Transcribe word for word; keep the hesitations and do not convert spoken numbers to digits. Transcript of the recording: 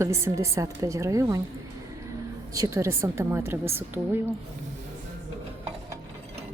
вісімдесят п'ять гривень, чотири сантиметри висотою.